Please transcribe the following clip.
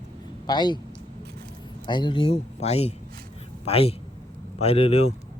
ไป ไปเร็วๆ ไป ไป ไปเร็วๆ